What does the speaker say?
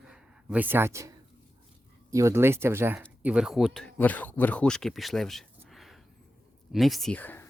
Висять. І от листя вже, і верхушки пішли вже. Не всіх.